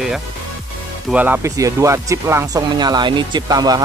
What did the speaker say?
Ya. Dua lapis ya, dua chip langsung menyala. Ini chip tambahan.